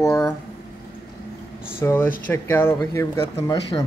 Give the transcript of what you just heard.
So let's check out over here. We got the mushroom.